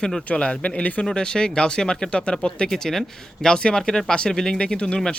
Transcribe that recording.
Road চলে আসবেন। Elephant road এসে গাউসিয়া মার্কেট তো আপনারা প্রত্যেকেই চেনেন। গাউসিয়া মার্কেটের পাশের বিল্ডিংটা কিন্তু নূর।